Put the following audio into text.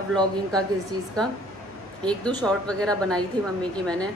Vlogging का, किसी चीज़ का। एक दो शॉर्ट वगैरह बनाई थी मम्मी की मैंने।